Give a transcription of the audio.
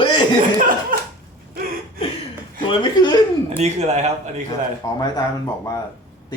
ทำไมไม่ขึ้น อันนี้คืออะไรครับ อันนี้คืออะไร อ๋อไม้ตายมันบอกว่า